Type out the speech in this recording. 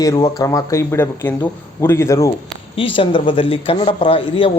ಹೇರುವ ಕ್ರಮ ಕೈಬಿಡಬೇಕೆಂದು ಗುಡುಗಿದರು. ಈ ಸಂದರ್ಭದಲ್ಲಿ ಕನ್ನಡಪರ ಹಿರಿಯ.